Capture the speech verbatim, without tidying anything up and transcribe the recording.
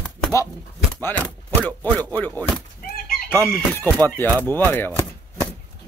Bak. Bana. Olo olo olo olo. Tam bir psikopat ya. Bu var ya bak.